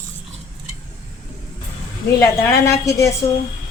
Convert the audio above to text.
લીલા ધાણા નાખી દેશું.